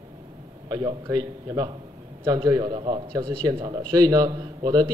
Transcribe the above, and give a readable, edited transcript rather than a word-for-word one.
哎呦，可以，有没有？这样就有了哈，就是现场的。所以呢，我的。